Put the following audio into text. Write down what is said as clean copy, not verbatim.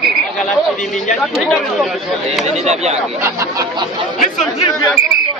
Listen, please, we are.